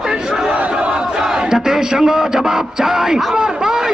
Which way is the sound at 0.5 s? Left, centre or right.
Right.